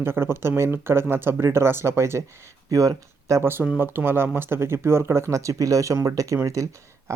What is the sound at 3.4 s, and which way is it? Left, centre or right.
Speech, right.